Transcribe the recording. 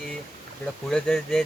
इकडं पुढे जर जे.